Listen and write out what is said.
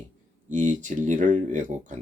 이 진리를 왜곡한다.